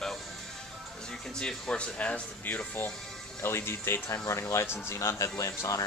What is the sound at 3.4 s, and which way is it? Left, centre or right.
Speech, left.